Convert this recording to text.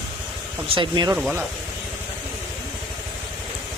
Pag side mirror, wala.